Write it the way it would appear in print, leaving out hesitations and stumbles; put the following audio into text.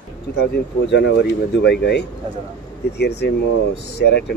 2004 जनवरीमा Dubai गएँ। त्यतिखेर चाहिँ म सेराटन।